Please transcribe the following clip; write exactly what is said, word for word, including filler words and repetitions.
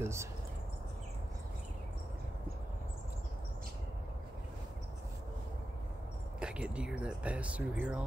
Because I get deer that pass through here all.